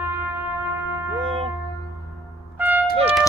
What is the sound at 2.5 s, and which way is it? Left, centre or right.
Music, centre.